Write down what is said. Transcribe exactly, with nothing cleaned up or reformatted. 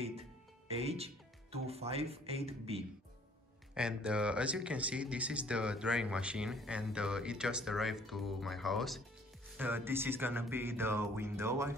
Eight H two five eight B. And uh, as you can see, this is the drying machine, and uh, it just arrived to my house. Uh, this is gonna be the window. I